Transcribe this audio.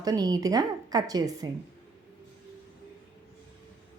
నీట్గా కట్ చేసేయండి.